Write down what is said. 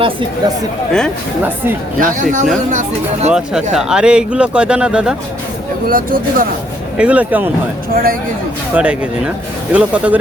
নাসিক নাসিক। হ্যাঁ, নাসিক। নাসিক না? ও আচ্ছা আচ্ছা। আরে এইগুলো কয় দানা দাদা? এগুলো 14 দানা। এগুলো কেমন হয়? 6 টাকা কেজি। 6 টাকা কেজি না? এগুলো কত করে?